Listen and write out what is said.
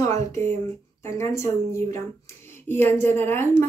El que t'enganxa d'un llibre. I en general.